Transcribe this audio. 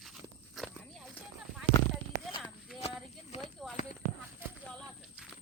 আমি আইসে একটা পাশে চালিয়ে দিলাম যে আর এখানে বইছে অল্প একটু হাতখানি জল আছে।